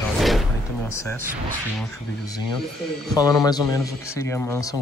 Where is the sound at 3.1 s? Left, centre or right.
Centre.